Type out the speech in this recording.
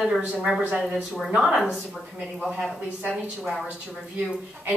Senators and representatives who are not on the supercommittee will have at least 72 hours to review